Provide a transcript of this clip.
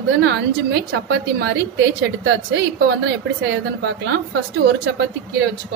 வந்து நான் அஞ்சுமே சப்பாத்தி மாதிரி தேய்ச்சி எடுத்தாச்சு. இப்போ வந்து நான் எப்படி செய்யறதுன்னு பார்க்கலாம். ஃபர்ஸ்ட் ஒரு சப்பாத்தி கீழே வச்சுக்கோங்க.